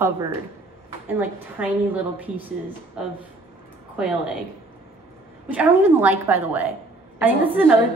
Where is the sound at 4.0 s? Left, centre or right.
Centre.